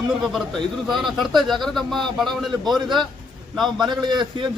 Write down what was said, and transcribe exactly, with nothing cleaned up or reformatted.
ಮುನ್ನೂರು ರೂಪಾಯಿ ಬರುತ್ತೆ. ಇದನ್ನು ಸಹ ನಾವು ಕಟ್ತಾ ಇದ್ದೀವಿ. ಯಾಕಂದ್ರೆ ನಮ್ಮ ಬಡಾವಣೆಯಲ್ಲಿ ಬೋರ್ ಇದೆ. ನಾವು ಮನೆಗಳಿಗೆ ಸಿ ಎನ್.